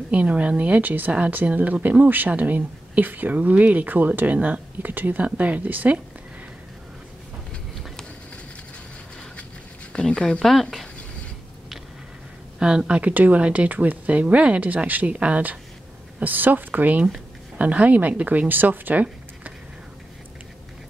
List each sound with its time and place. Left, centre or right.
0.1 s speech: right
10.0 s speech: centre
12.5 s speech: centre
13.0 s speech: right
16.2 s speech: right